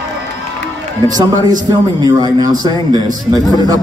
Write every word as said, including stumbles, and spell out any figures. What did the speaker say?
And if somebody is filming me right now saying this, and they put it up